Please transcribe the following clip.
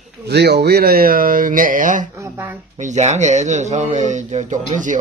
Rượu với đây nghệ á. À, vâng. Mình giá nghệ rồi sau rồi trộn với rượu.